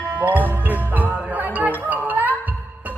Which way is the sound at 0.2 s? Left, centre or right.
Right.